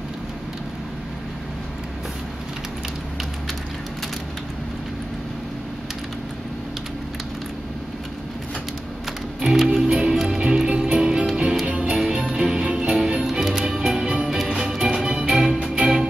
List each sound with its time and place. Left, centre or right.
9.4 s music: centre
13.3 s music: centre